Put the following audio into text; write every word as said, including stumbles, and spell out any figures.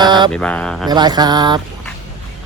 บ๊ายบาย บ๊ายบายครับ